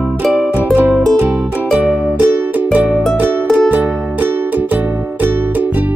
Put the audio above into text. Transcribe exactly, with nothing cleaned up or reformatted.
(no speech)